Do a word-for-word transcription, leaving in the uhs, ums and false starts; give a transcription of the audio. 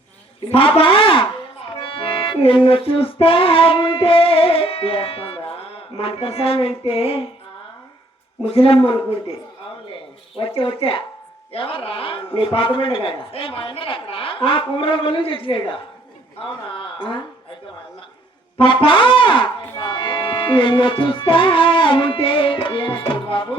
పాపా, నిన్ను చూస్తా ఉంటే మంత్రసాని అంటే ముసలమ్మ అనుకుంటే. అవునులే. వచ్చా వచ్చా. ఎవర్రా? నీ పాత బిడ్డ కదా. ఏ, మా అన్న అక్కడ? ఆ కుమరపల్లి నుంచి వచ్చినాడు. అవునా? ఆ? అయితే మా అన్న. పాపా, నిన్ను చూస్తా ఉంటే ఏమైతుంది బాబు?